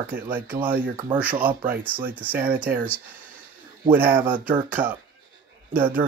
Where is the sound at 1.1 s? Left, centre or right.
Centre.